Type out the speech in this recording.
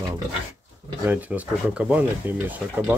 Гляньте, насколько кабан от нее меньше, а кабан.